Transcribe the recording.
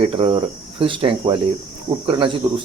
Caterer, fish टँकवाले, उपकरणाची दुरुस्ती.